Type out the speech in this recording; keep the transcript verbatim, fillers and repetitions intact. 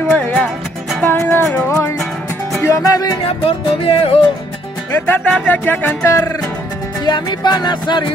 Bailalo hoy. Yo me vine a Puerto Viejo esta tarde aquí a cantar y a mi pana.